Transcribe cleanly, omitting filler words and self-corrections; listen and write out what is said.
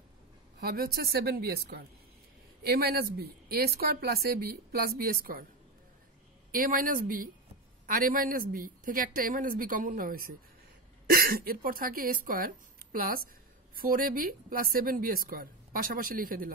হবে হচ্ছে seven b square। A minus b, a square plus a b plus b square। A minus b R A minus B থেকে একটা এ minus B common নেওয়া হয়েছে। এরপর থাকে a square plus four a b plus seven b square, পাশাপাশি লিখে দিলাম।